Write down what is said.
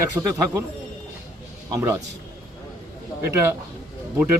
একসাথে থাকুন, আমরা আছি। এটা ভোটের।